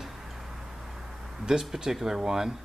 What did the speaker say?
This particular one